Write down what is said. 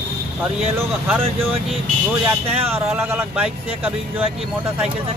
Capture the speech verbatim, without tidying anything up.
और ये लोग हर जो है कि रोज आते हैं और अलग अलग बाइक से, कभी जो है कि मोटरसाइकिल से।